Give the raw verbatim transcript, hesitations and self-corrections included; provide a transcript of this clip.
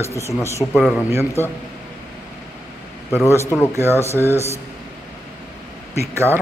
Esto es una super herramienta, pero esto lo que hace es picar.